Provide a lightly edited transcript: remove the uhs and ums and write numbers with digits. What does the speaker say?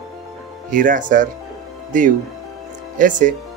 हीरासर, दीव ऐसे।